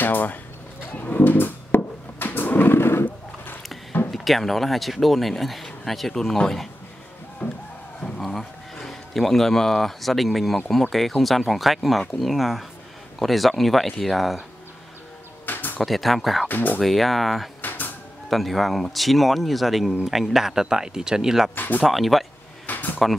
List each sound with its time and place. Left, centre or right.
0.0 s a sound: left
4.1 s speech: centre
7.4 s music: left
8.2 s speech: centre
15.4 s a sound: left
15.8 s speech: centre
16.4 s speech: left
16.8 s speech: centre
17.6 s cupboard open or close: left
18.3 s speech: centre
21.5 s speech: left
21.8 s speech: centre
22.7 s a sound: left